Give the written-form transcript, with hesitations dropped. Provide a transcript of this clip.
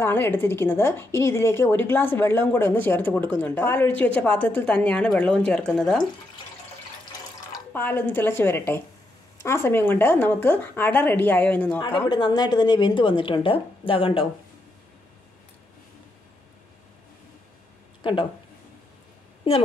ആണ് എടുത്തിരിക്കുന്നത്. ഇനി ഇതിലേക്ക് ഒരു ഗ്ലാസ് വെള്ളവും കൂടെ ഒന്ന് ചേർത്ത് കൊടുക്കുന്നുണ്ട്. പാലൊഴിച്ച് വെച്ച പാത്രത്തിൽ തന്നെയാണ് വെള്ളവും ചേർക്കുന്നത്. പാലൊന്ന് തിളച്ച് വരട്ടെ. ആ സമയം കൊണ്ട് നമുക്ക് അട റെഡിയായോ എന്ന് നോക്കാം. അട ഇവിടെ നന്നായിട്ട് തന്നെ വെന്ത് വന്നിട്ടുണ്ട്. ഇതാ കണ്ടോ, കണ്ടോ. ഇനി